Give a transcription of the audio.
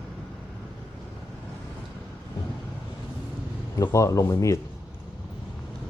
แล้วก็ลงไปมีด